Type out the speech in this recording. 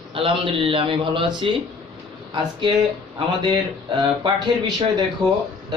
আলহামদুলিল্লাহ, আমি ভালো আছি। আজকে আমাদের পাঠের বিষয় দেখো,